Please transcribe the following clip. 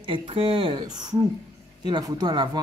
est très floue et la photo à l'avant.